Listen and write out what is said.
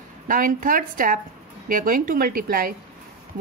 Now in third step, we are going to multiply.